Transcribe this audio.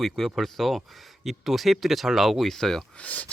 있고요. 벌써 잎도 새 잎들이 잘 나오고 있어요.